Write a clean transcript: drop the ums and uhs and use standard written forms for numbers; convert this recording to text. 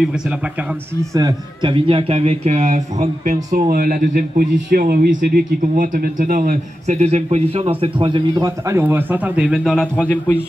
C'est la plaque 46, Cavignac avec Franck Pinson, la deuxième position. Oui, c'est lui qui convoite maintenant cette deuxième position dans cette troisième ligne droite. Allez, on va s'attarder maintenant la troisième position.